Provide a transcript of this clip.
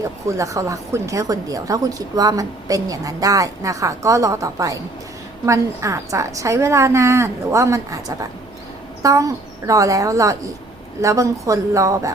กับคุณแล้วเขารักคุณแค่คนเดียว ถ้าคุณคิดว่ามันเป็นอย่างนั้นได้นะคะก็รอต่อไป มันอาจจะใช้เวลานานหรือว่ามันอาจจะแบบ ต้องรอแล้วรออีก แล้วบางคนรอแบบ